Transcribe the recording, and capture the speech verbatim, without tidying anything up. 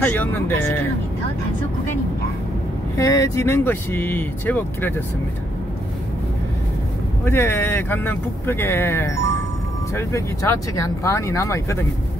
차이 없는데 단속 구간입니다. 해 지는 것이 제법 길어졌습니다. 어제 갔는 북벽에 절벽이 좌측에 한 반이 남아 있거든요.